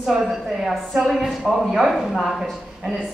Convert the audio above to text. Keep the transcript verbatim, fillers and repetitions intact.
So that they are selling it on the open market and it's